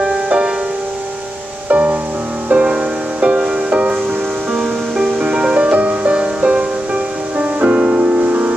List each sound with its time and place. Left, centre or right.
0.0 s music: centre
1.7 s music: right
2.5 s music: right
4.5 s music: centre; by 8.5 s right